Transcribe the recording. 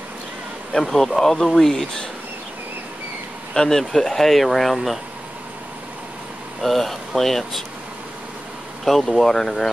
And pulled all the weeds and then put hay around the plants to hold the water in the ground.